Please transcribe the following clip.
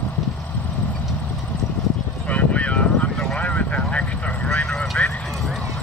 Well, we are underway with our next arena event.